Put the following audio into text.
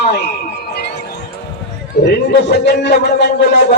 2 సెకండ్ల ముందంజలో.